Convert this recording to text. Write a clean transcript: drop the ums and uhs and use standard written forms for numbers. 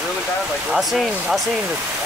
Really bad? Like I seen.